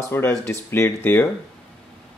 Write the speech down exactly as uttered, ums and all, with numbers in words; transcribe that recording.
Password as displayed there.